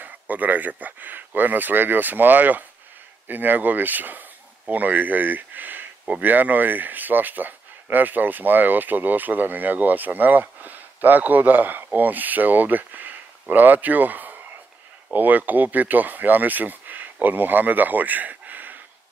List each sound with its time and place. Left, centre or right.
0.0 s speech: right